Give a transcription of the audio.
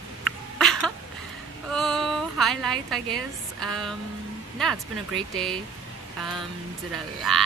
Oh, highlight, I guess. No, it's been a great day. Did a lot.